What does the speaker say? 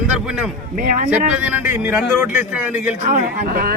అందరు పుణ్యం. చెప్పేది వినండి, మీరు అందరు ఓట్లు వేస్తే కానీ గెలిచింది.